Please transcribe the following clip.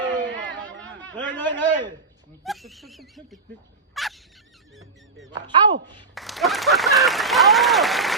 เลย เลย เลย เอา เอา